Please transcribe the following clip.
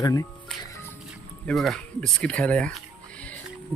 हे बघा, बिस्किट खायला या.